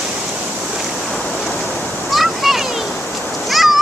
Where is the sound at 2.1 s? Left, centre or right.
Centre.